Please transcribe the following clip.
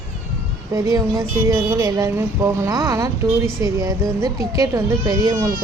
பெரியவங்க சிறியவர்கள் எல்லாருமே போகலாம். ஆனால் டூரிஸ்ட் ஏரியா இது வந்து டிக்கெட் வந்து பெரியவங்களுக்கு.